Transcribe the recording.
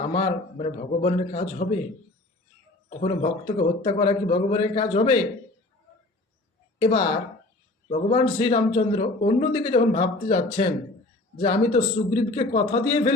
আমার মানে ভগবানের কাজ হবে? কখনো ভক্তকে হত্যা করা কি ভগবানের কাজ হবে? এবার ভগবান শ্রীরামচন্দ্র অন্যদিকে যখন ভাবতে যাচ্ছেন যে আমি তো সুগ্রীবকে কথা দিয়ে ফেলে।